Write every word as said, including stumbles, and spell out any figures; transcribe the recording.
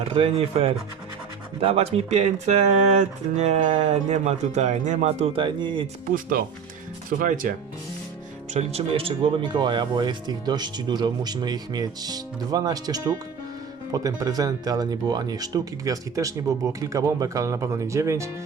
Renifer. Dawać mi pięćset! Nie, nie ma tutaj, nie ma tutaj nic, pusto. Słuchajcie, przeliczymy jeszcze głowy Mikołaja, bo jest ich dość dużo, musimy ich mieć dwanaście sztuk. Potem prezenty, ale nie było ani sztuki, gwiazdki też nie było, było kilka bombek, ale na pewno nie dziewięć.